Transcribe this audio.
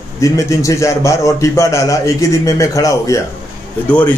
दिन में 3 से 4 बार, और टीपा डाला, एक ही दिन में मैं खड़ा हो गया। तो दो।